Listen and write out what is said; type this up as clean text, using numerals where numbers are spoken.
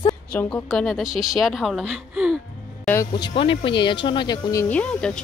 Zoo nkauj kawg na tab sis siab dhau lawm. Kuv tsis paub nej puas nyiam cov tshuaj no ces kuv nyiam nyiam cov.